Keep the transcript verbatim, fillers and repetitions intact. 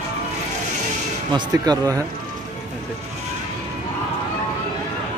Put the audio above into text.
मस्ती कर रहा है।